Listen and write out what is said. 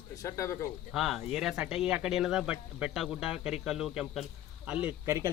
Set ಆಗ್ಬೇಕು ಅವು. ಹಾಂ, ಏರಿಯಾ ಸೆಟ್. ಈಗ ಆ ಕಡೆ ಏನದ, ಬೆಟ್ಟ ಗುಡ್ಡ, ಕರಿಕಲ್ಲು, ಕೆಂಪಕಲ್ಲು, ಅಲ್ಲಿ ಕರಿಕಲ್ಲು.